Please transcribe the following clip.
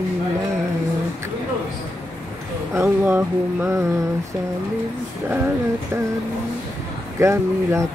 Allahumma salim salatan kamilatan.